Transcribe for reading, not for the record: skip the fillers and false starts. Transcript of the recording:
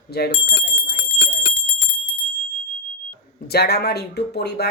জয় রক্ষাকালী মায়ের জয়। যারা আমার ইউটিউব পরিবার।